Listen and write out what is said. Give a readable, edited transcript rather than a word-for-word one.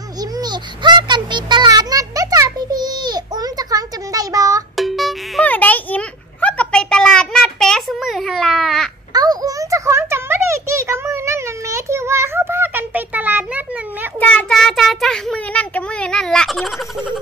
อิมนี่พากันไปตลาดนัดเด้อจ้าพี่ๆ อุ้มเจ้าของจำได้บ่ มื้อใดอิม เฮาก็ไปตลาดนัดแปะซุมื้อหั่นล่ะ เอาอุ้มเจ้าของจำบ่ได้ติ ก็มื้อนั้นนั่นแหมที่ว่าเฮาพากันไปตลาดนัดนั่นแหม จ้าจ้าจ้าจ้า มื้อนั้นก็มื้อนั้นละอิม